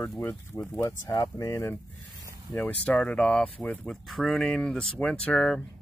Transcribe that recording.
With what's happening. And you know, we started off with pruning this winter.